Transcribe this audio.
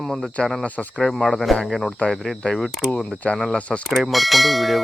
ಒಂದು ಚಾನಲ್ನ ಸಬ್ಸ್ಕ್ರೈಬ್ ಮಾಡ್ದೇ ಹಾಗೆ ನೋಡ್ತಾ ಇದ್ರಿ, ದಯವಿಟ್ಟು ಒಂದು ಚಾನಲ್ನ ಸಬ್ಸ್ಕ್ರೈಬ್ ಮಾಡಿಕೊಂಡು ವಿಡಿಯೋ.